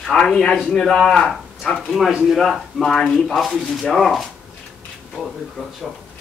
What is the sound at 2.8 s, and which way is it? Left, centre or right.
Speech, centre.